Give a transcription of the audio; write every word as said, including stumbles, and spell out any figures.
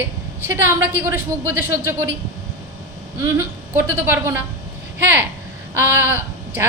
সেটা আমরা কী করে মুখ বুজে সহ্য করি? হুম, করতে তো পারবো না। হ্যাঁ, যারা।